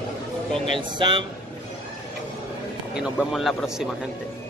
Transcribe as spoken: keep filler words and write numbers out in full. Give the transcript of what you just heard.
Con el Sam. Y nos vemos en la próxima, gente.